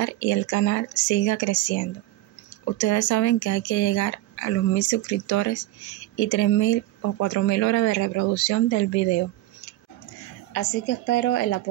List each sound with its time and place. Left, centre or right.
0.0 s speech: left
10.5 s a woman's voice: centre